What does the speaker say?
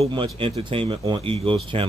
Much entertainment on Eagles Channel.